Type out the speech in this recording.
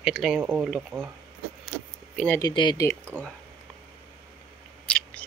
Ito lang yung ulo ko. Pinadidede ko.